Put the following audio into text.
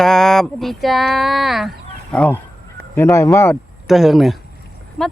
ครับ สวัสดีจ้า เอาแม่น้อยมาแต่เหิงนี่ มา